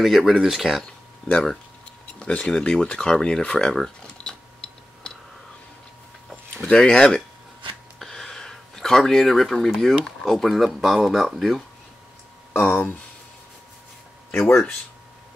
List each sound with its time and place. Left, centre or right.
0.0 s speech: centre
1.3 s speech: centre
2.1 s a sound: left
2.4 s speech: centre
6.7 s speech: centre
12.6 s speech: left
14.4 s speech: centre